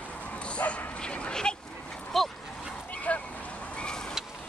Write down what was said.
Hey, Hulk, wake up.